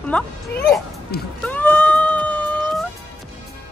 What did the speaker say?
うまっ。うま。